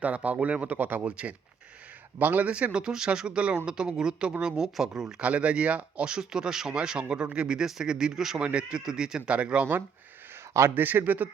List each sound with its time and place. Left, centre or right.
0.0 s speech: right
1.0 s speech: right
2.1 s a man's voice: right
2.7 s a man's voice: centre
5.2 s speech: right
6.1 s a man's voice: centre
6.8 s a man's voice: right
8.4 s speech: right
8.8 s a man's voice: centre
9.3 s speech: right
11.0 s a man's voice: right